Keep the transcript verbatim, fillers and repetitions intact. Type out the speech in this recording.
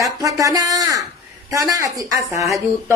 จักพัฒนาธนาสิอาสาอยู่ต